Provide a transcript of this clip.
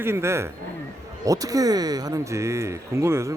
인데 어떻게 하는지 궁금해요.